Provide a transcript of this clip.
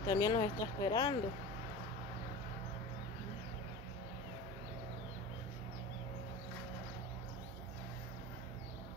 También los está esperando.